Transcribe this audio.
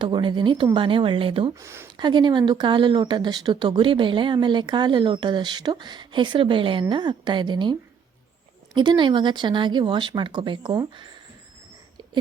ತೊಗೊಂಡಿದ್ದೀನಿ, ತುಂಬಾ ಒಳ್ಳೆಯದು. ಹಾಗೆಯೇ ಒಂದು ಕಾಲು ಲೋಟದಷ್ಟು ತೊಗರಿಬೇಳೆ, ಆಮೇಲೆ ಕಾಲು ಲೋಟದಷ್ಟು ಹೆಸರು ಬೇಳೆಯನ್ನು ಹಾಕ್ತಾಯಿದ್ದೀನಿ. ಇದನ್ನು ಇವಾಗ ಚೆನ್ನಾಗಿ ವಾಶ್ ಮಾಡ್ಕೋಬೇಕು.